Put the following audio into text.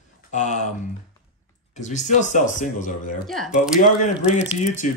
Because we still sell singles over there. Yeah. But we are going to bring it to YouTube.